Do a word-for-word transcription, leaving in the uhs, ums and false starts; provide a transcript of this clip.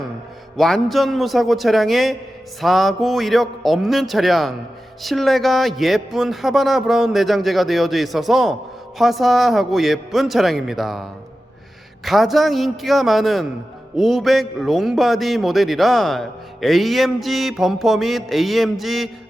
완전 무사고 차량에 사고 이력 없는 차량, 실내가 예쁜 하바나 브라운 내장재가 되어져 있어서 화사하고 예쁜 차량입니다. 가장 인기가 많은 오백 long body 모델이라 AMG 범퍼 및 AMG.